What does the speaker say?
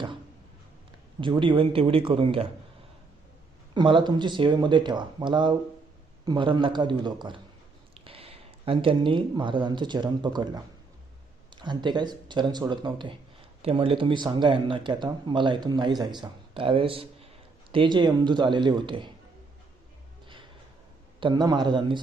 जेवढी होईल तेवढी करून घ्या, मला तुमची सेवेमध्ये ठेवा, मला मरण नका देऊ लवकर. आणि त्यांनी महाराजांचं चरण पकडलं आणि ते काय चरण सोडत नव्हते. ते म्हणले, तुम्ही सांगा यांना की आता मला इथून नाही जायचं. त्यावेळेस ते जे यमदूत आलेले होते त्यांना महाराजांनी.